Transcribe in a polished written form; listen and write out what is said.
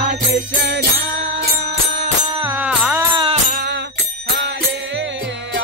Krishna.